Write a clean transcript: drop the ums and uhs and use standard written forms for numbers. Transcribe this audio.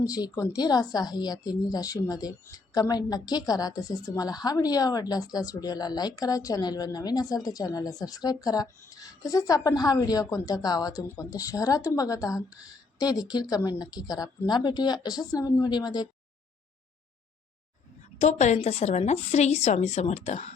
तुमची कोणती रास आहे या तिन्ही राशीमध्ये कमेंट नक्की करा. तसेच तुम्हाला हा व्हिडिओ आवडला असल्यास व्हिडिओला लाईक करा, चॅनलवर नवीन असाल तर चॅनलला सबस्क्राईब करा. तसेच आपण हा व्हिडिओ कोणत्या गावातून, कोणत्या शहरातून बघत आहात ते देखील कमेंट नक्की करा. पुन्हा भेटूया अशाच नवीन व्हिडिओमध्ये. तोपर्यंत सर्वांना श्री स्वामी समर्थ.